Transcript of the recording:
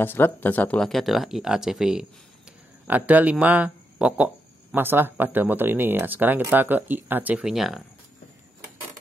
Seret, dan satu lagi adalah IACV. Ada 5 pokok masalah pada motor ini ya. Sekarang kita ke IACV-nya.